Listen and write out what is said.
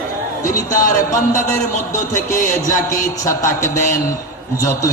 তিনি তার বান্দাদের মধ্য থেকে যাকে ইচ্ছা তাকে দেন, যত।